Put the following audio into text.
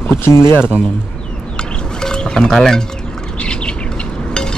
Kucing liar teman-teman. Makan kaleng.